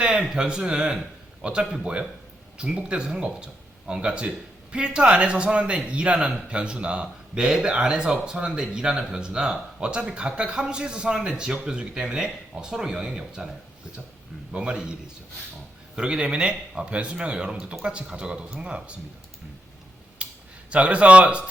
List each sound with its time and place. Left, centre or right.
0.0 s speech: centre
14.5 s speech: centre
16.0 s speech: centre
20.2 s a sound: right
20.7 s speech: right